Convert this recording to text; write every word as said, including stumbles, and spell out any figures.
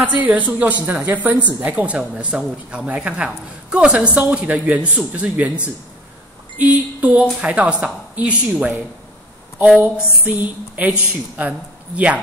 那这些元素又形成哪些分子来构成我们的生物体？好，我们来看看啊，构成生物体的元素就是原子，一多排到少，依序为 O、C、H、N，氧。